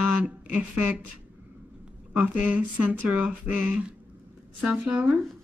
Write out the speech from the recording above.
Effect of the center of the sunflower.